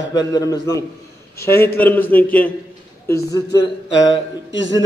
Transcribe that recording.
رەھبەرلىرىمىزنىڭ، شېھىتلىرىمىزنىڭكى ئىزىنى.